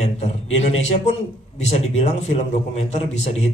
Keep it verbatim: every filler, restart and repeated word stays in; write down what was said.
Di Indonesia pun bisa dibilang film dokumenter bisa dihitung.